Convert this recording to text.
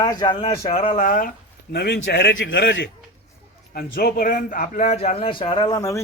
जालना शहराला नवीन चेहऱ्याची गरज आहे आणि जोपर्यंत आपल्या जालना शहराला नवीन